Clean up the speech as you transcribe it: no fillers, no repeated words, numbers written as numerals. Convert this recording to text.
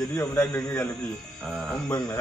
เดียวมันได้หนึ่งคือกันลูกพี่ ผมเบิ่งแล้ว